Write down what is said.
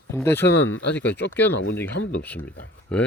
근데 저는 아직까지 쫓겨나 본 적이 한 번도 없습니다. 왜?